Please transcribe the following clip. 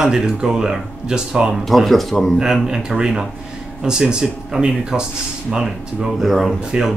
Didn't go there, just Tom. Just Tom. And Karina. And since it, I mean, it costs money to go there and film.